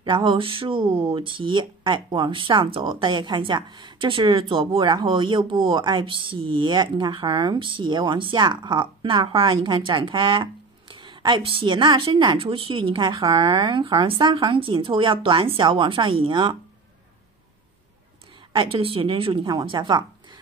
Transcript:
然后竖提，哎，往上走。大家看一下，这是左部，然后右部，哎，撇，你看横撇往下，好，捺花，你看展开，哎，撇捺伸展出去，你看横横三横紧凑，要短小往上引，哎，这个悬针数你看往下放。